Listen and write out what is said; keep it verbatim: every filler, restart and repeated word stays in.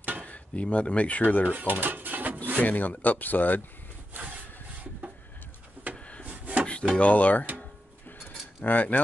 You might make sure they're on the, standing on the upside, which they all are. All right, now.